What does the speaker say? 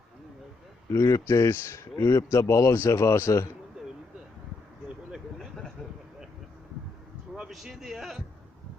Ürgüp'teyiz. Ürgüp'te balon sefası. Önünde, önünde. Öyle geliyor da. Buna bir şeydi ya.